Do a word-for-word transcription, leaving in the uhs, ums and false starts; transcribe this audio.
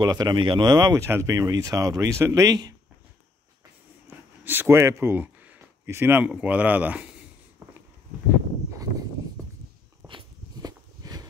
La cerámica nueva, which has been retiled recently. Square pool, piscina cuadrada.